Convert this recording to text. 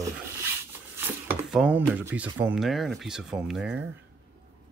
Of foam. There's a piece of foam there and a piece of foam there.